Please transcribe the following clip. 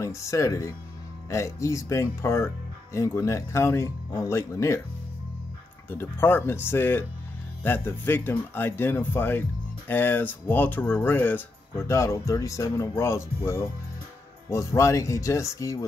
Saturday at East Bank Park in Gwinnett County on Lake Lanier. The department said that the victim, identified as Walter Ruiz Guardado, 37, of Roswell, was riding a jet ski with